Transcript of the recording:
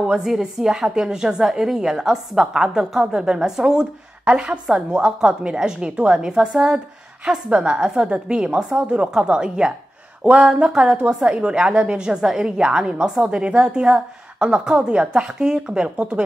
وزير السياحة الجزائري الأسبق عبد القادر بن مسعود الحبس المؤقت من أجل تهم فساد حسب ما أفادت به مصادر قضائية. ونقلت وسائل الإعلام الجزائرية عن المصادر ذاتها أن قاضي التحقيق بالقطب.